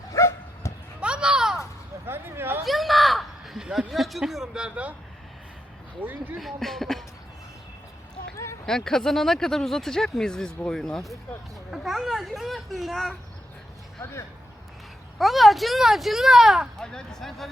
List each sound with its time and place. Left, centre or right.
0.1 s bow-wow: left
0.9 s a sound: centre
2.0 s a sound: right
2.6 s speech: centre
6.0 s speech: right
6.3 s speech: centre
8.6 s speech: centre
14.0 s speech: left
15.2 s speech: centre
16.8 s speech: centre